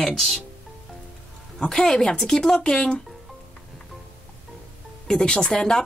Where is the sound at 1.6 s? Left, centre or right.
Centre.